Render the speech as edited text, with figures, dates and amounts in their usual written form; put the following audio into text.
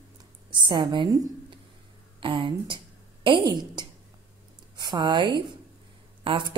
7 and 8. 5. After